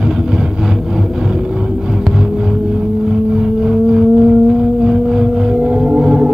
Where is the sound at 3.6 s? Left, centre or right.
Centre.